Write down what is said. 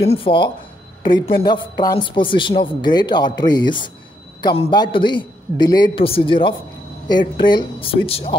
For treatment of transposition of great arteries compared to the delayed procedure of atrial switch.